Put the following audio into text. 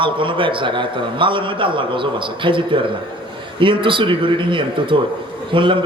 কোনো এক জায়গায় তো মালের মধ্যে আল্লাহ গজব আছে, খাই যেতে পারে না। ইয়েন তো চুরি করি নি, ইয়েন তো থই শুনলাম।